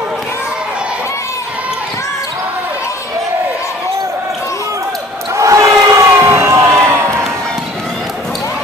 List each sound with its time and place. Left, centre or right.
5.3 s crowd: right